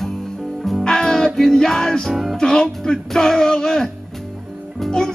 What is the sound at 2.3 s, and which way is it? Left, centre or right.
Speech, centre.